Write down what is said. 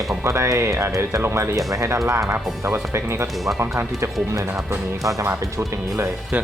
ผมก็ได้เดี๋ยวจะลงรายละเอียดไว้ให้ด้านล่างนะครับผมแต่ว่าสเปคนี้ก็ถือว่าค่อนข้างที่จะคุ้มเลยนะครับ ตัวนี้ก็จะมาเป็นชุดอย่างนี้เลยเครื่อง